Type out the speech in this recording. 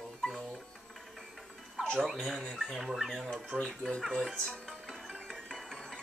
Loco. Jumpman and Hammerman are pretty good, but.